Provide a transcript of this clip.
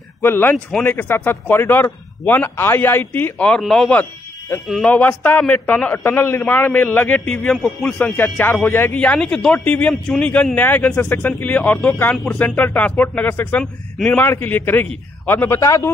को लंच होने के साथ साथ कॉरिडोर 1 IIT और नौबस्ता में टनल निर्माण में लगे टीवीएम को कुल संख्या 4 हो जाएगी, यानी कि 2 टीवीएम चुनीगंज न्यायगंज से सेक्शन के लिए और 2 कानपुर central transport नगर सेक्शन निर्माण के लिए करेगी। और मैं बता दूं